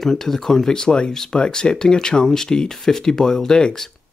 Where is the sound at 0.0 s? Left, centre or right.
Centre.